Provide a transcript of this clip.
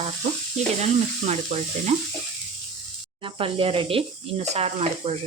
ಸಾಕು. ಈಗ ಇದನ್ನು ಮಿಕ್ಸ್ ಮಾಡಿಕೊಳ್ತೇನೆ. ಪಲ್ಯ ರೆಡಿ. ಇನ್ನು ಸಾರು ಮಾಡಿಕೊಳ್ಬೇಕು.